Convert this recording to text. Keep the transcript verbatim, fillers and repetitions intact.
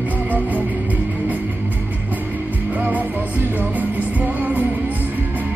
Ela fazia muitos planos.